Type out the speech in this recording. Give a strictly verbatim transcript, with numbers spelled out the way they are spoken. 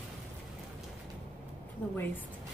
For the waist.